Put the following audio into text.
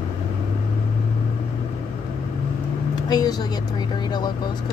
I usually get 3 Dorito Locos.